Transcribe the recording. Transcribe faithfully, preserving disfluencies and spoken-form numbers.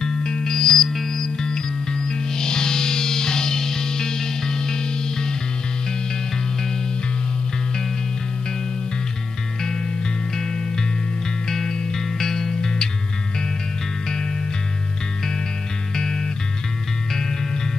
(no speech)